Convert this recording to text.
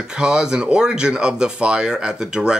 The cause and origin of the fire at the direct